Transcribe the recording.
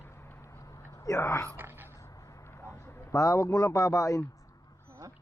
Yeah. Wag mo lang pahabain.